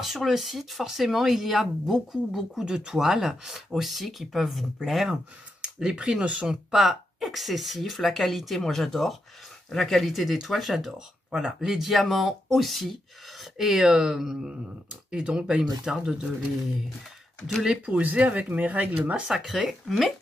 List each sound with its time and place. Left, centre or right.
0.0 s speech: centre
5.6 s speech: centre
6.4 s speech: centre
11.0 s speech: centre
17.5 s speech: centre
17.8 s speech: right
19.2 s speech: centre